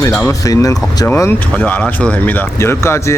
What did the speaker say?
남을 수 있는 걱정은 전혀 안 하셔도 됩니다. 10가지.